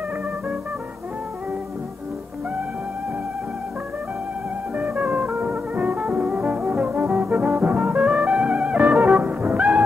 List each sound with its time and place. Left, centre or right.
4.9 s music: right
5.3 s music: centre
5.8 s music: centre
7.1 s brass instrument: centre
7.5 s brass instrument: right
7.8 s music: centre